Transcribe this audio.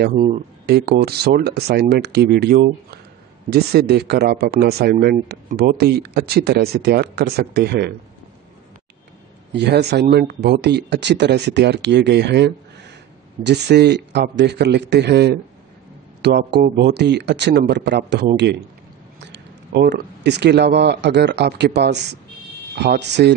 हूँ एक और सोल्ड असाइनमेंट की वीडियो, जिससे देखकर आप अपना असाइनमेंट बहुत ही अच्छी तरह से तैयार कर सकते हैं। यह असाइनमेंट बहुत ही अच्छी तरह से तैयार किए गए हैं, जिससे आप देखकर लिखते हैं तो आपको बहुत ही अच्छे नंबर प्राप्त होंगे। और इसके अलावा अगर आपके पास हाथ से